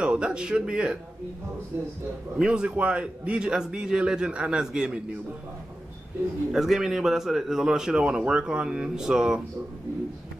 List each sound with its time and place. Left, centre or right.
0.0 s a man's voice: centre
2.3 s a man's voice: centre
6.5 s a man's voice: centre